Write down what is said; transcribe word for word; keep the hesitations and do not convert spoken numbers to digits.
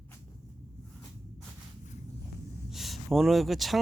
오늘 그 창.